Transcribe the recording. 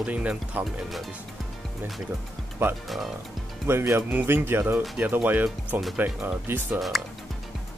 Holding them thumb and this next finger. But when we are moving the other wire from the back, this.